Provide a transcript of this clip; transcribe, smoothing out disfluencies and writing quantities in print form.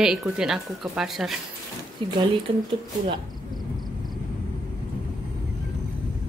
Ikutin aku ke pasar. Si Gali kentut pula.